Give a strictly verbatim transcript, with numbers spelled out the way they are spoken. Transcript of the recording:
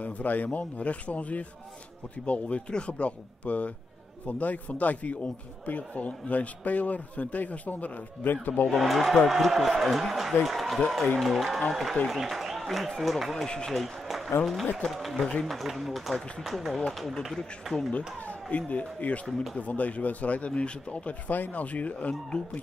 Een vrije man rechts van zich. Wordt die bal weer teruggebracht op uh, Van Dijk. Van Dijk die ontspeelt dan zijn speler, zijn tegenstander. Brengt de bal dan weer bij Broekhoff en die weet de een nul aan te tekenen in het voordeel van S J C. Een lekker begin voor de Noordwijkers die toch wel wat onder druk stonden in de eerste minuten van deze wedstrijd. En dan is het altijd fijn als je een doelpuntje